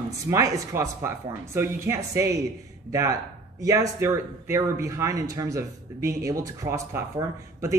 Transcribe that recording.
Smite is cross-platform, so you can't say that, yes, they were behind in terms of being able to cross-platform, but they